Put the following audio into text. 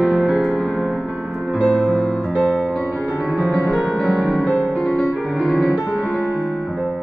(no speech)